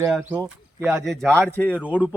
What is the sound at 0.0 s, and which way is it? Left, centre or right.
Speech, centre.